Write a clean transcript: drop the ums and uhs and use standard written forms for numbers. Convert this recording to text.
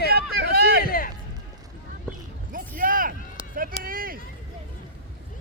Кем ты играешь? Лукьян, соберись!